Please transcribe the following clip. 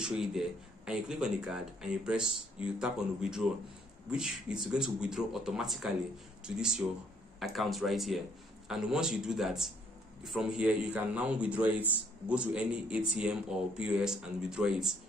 Show you there, and you click on the card and you tap on withdraw, which is going to withdraw automatically to this your account right here. And once you do that, from here you can now withdraw it, go to any ATM or POS and withdraw it.